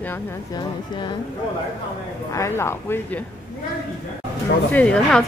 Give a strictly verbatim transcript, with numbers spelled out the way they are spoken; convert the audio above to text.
行行行，你先，还是老规矩。嗯，这几个套。